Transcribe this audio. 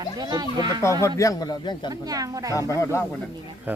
ผมไปเป่าฮอดเวียงหมดแล้วเวียงจันทน์ มันยางบ่ได้ ข้ามไปฮอดลาวพุ่นน่ะ ครับ